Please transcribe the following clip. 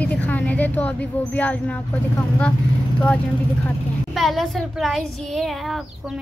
दिखाने थे, तो अभी वो भी आज मैं आपको दिखाऊंगा। तो आज हम भी दिखाते हैं। पहला सरप्राइज़ ये है आपको।